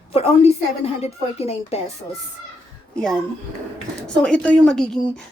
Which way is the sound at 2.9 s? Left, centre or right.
Centre.